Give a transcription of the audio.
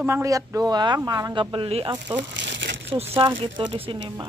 Cuma lihat doang, malah nggak beli atuh. Susah gitu di sini mah.